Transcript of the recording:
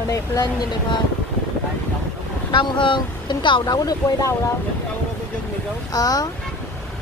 Đẹp lên nhìn đẹp hơn. Đông hơn, trên cầu đâu có được quay đầu đâu. Ờ.